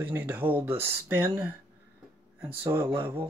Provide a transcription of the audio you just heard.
You need to hold the spin and soil level.